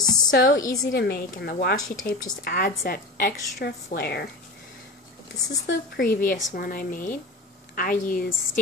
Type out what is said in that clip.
So easy to make, and the washi tape just adds that extra flair. This is the previous one I made. I used